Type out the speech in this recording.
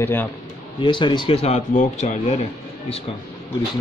रहे हैं आप? ये सर इसके साथ वॉक चार्जर है इसका ओरिजिनल।